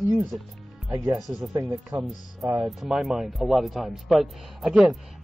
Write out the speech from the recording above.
Use it, I guess, is the thing that comes to my mind a lot of times. But again,